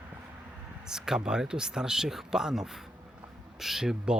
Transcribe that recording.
Z kabaretu starszych panów przy.